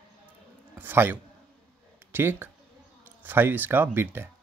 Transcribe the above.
5, ठीक, 5 इसका बिट है।